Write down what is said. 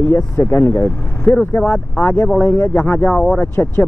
ये second gate. फिर उसके बाद आगे बढ़ेंगे जहाँ जहाँ और अच्छे अच्छे।